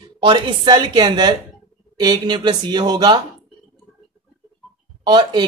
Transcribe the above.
और इस सेल के अंदर एक न्यूक्लियस ये होगा और एक।